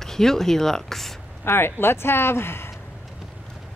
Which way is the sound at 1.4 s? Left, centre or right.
Left.